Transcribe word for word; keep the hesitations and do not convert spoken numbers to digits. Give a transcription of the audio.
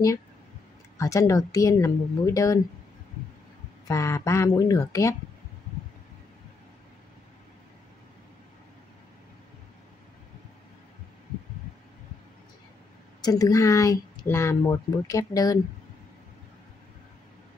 Nhé. Ở chân đầu tiên là một mũi đơn và ba mũi nửa kép. Chân thứ hai là một mũi kép đơn.